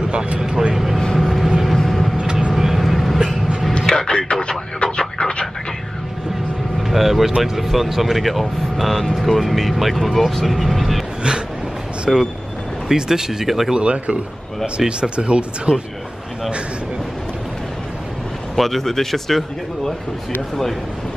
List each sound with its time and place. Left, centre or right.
0.1 s speech: right
0.4 s speech: centre
0.7 s vehicle: centre
3.8 s a sound: centre
4.1 s speech: left
4.9 s radio: centre
6.8 s speech: centre
12.1 s speech: centre
12.8 s speech: centre
13.7 s speech: right
18.6 s speech: centre